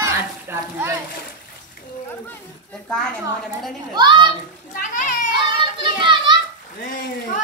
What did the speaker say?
काय नाही, मोन्या पुढे निघाल.